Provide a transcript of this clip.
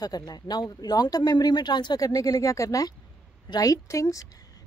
करना है। Now long term memory में ट्रांसफ़र करने के लिए क्या करना है? Write things.